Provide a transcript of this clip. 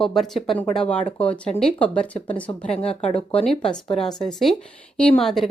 కొబ్బరి చిప్పను కూడా వాడుకోవచ్చండి. కొబ్బరి చిప్పను శుభ్రంగా కడుక్కొని పసుపు రాసేసి ఈ మాదిరిగా.